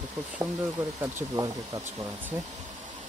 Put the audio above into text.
খুব সুন্দর করে কারচুপি ওয়ার্কের কাজ করা আছে।